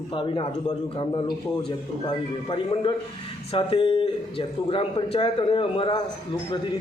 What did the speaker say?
પાવીના આજુબાજુ ગામના લોકો, જેતપુર પાવી વેપારી મંડળ સાથે જેતપુર ગ્રામ પંચાયત અને અમારા લોકપ્રતિનિધિ.